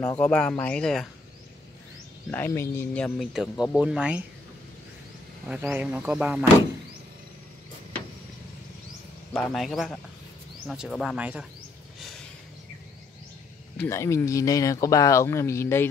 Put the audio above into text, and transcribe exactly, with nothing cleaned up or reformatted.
Nó có ba máy thôi à. Nãy mình nhìn nhầm, mình tưởng có bốn máy. Hóa ra em nó có ba máy. Ba máy các bác ạ. Nó chỉ có ba máy thôi. Nãy mình nhìn đây là có ba ống này, mình nhìn đây.